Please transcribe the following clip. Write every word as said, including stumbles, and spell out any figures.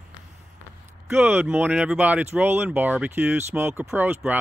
Good morning, everybody. It's Roland, Barbecue Smoker Pros.